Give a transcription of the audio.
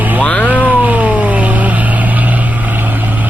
Wow.